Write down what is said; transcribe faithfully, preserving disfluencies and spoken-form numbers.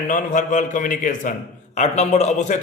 Non verbal communication. আট নম্বর অবশ্যই।